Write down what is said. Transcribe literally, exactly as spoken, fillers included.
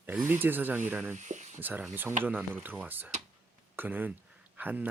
엘리 제사장이라는 사람이 성전 안으로 들어왔어요. 그는 한나.